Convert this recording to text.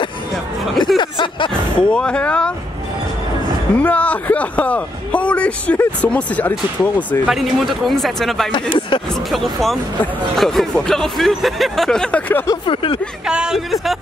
Ja. Vorher, nachher. Holy shit. So muss ich Adi Totoro sehen. Weil ich ihn immer unter Drogen setze, wenn er bei mir ist. Das ist Chloroform. Chloroform. Chlorophyll. Chlorophyll. Keine Ahnung, wie das heißt.